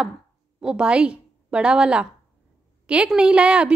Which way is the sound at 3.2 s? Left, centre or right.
Centre.